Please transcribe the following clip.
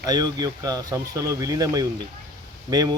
ఆయోగ్ యొక్క సంస్థలో విలీనమై ఉంది. మేము.